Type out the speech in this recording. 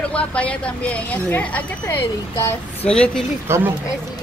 Guapa ella también. ¿A qué te dedicas? Soy estilista. ¿Cómo?